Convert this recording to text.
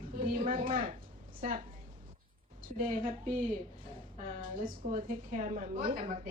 ดีมากมากๆแซ่บ Today happy. Let's go take care มามี โอ้แต่บัก